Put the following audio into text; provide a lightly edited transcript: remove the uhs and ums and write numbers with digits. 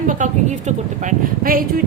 বা কাউকে গিফটও করতে পারেন। ভাই, এই চুড়িটা।